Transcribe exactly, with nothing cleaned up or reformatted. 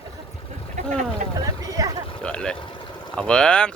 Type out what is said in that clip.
แล้วพี่อะ จวดเลย เอาเบิ้ง.